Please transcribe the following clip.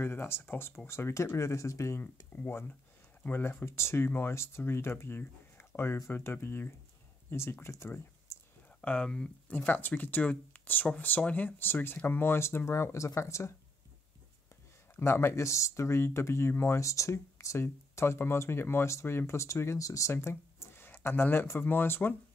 That that's possible. So we get rid of this as being 1, and we're left with 2 minus 3w over w is equal to 3. In fact, we could do a swap of sign here, so we could take a minus number out as a factor, and that would make this 3w minus 2. So you times by minus 1, you get minus 3 and plus 2 again, so it's the same thing. And the length of minus 1,